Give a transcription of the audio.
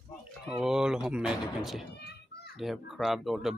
All homemade, you can see. They have carved all the